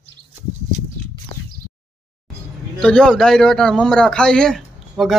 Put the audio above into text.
તો જો ડાયરો અટાણ મમરા ખાય છે. વઘાર.